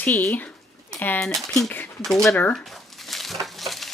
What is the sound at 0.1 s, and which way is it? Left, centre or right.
Speech, left.